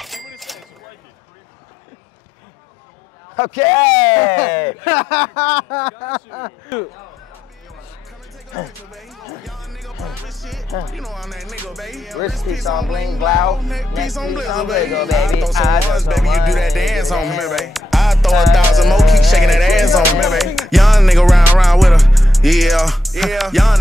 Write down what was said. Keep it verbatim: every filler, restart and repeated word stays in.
Okay. You know I'm that nigga, baby. Wrist piece on bling blow, neck piece on blizzard, baby. I throw some ones, baby, you do that dance on me, baby. I throw a thousand more, keep shaking that ass on me, baby. Young nigga round round with her, yeah, yeah. Young.